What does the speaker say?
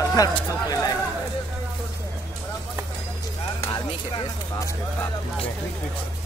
Army के dress, बाप रे बाप।